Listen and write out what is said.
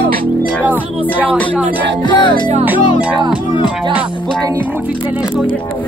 Ya, vos tenés mucho intelecto y esto.